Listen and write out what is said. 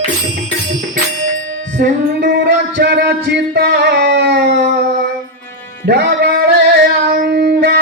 सिंदूर चर्चित ढवळे अंग.